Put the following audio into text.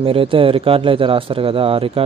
మీరైతే రికార్డులు అయితే రాస్తారు కదా, ఆ రికార్డు.